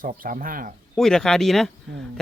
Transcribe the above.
สอบ35 อุ้ยราคาดีนะ อืม